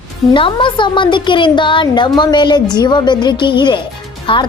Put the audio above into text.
ನಮ್ಮ ಸಂಬಂಧಿಕರಿಂದ ನಮ್ಮ ಮೇಲೆ ಜೀವ ಬೆದರಿಕೆ ಇದೆ.